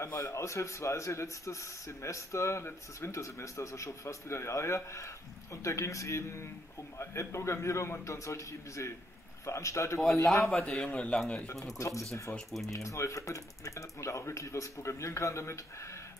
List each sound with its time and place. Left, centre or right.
0.0 s speech: left
10.7 s a man's voice: centre
11.6 s speech: left